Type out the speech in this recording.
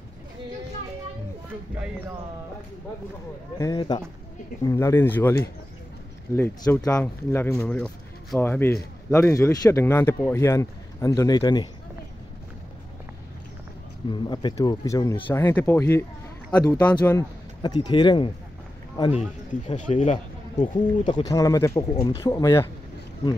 Hetah Lalrinzuali late Zotlang in loving memory of aw hemi Lalrinzuali hriat reng nan te pawh hian an donate a ni. A petu Pi Zonunsa heng te pawh hi a duh tan chuan a tih thei reng a ni tih kha hria ila khu khu tak khu thlang lama te pawh khu awm thluah mai a.